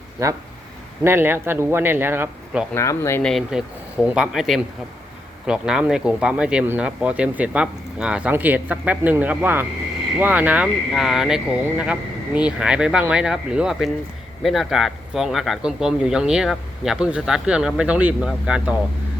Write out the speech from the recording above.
นะครับ แน่นแล้วถ้าดูว่าแน่นแล้วนะครับ กรอกน้ำในโขงปั๊มให้เต็มครับ กรอกน้ำในโขงปั๊มให้เต็มนะครับ พอเต็มเสร็จปั๊บสังเกตสักแป๊บหนึ่งนะครับว่าน้ำในโขงนะครับ มีหายไปบ้างไหมนะครับ หรือว่าเป็นเม็ดอากาศฟองอากาศกลมๆอยู่อย่างนี้นะครับอย่าเพิ่งสตาร์ทเครื่องนะครับไม่ต้องรีบนะครับ การต่อ